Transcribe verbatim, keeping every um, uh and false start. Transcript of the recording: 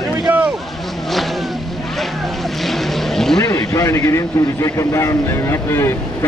Here we go. Really trying to get into it as they come down and up the.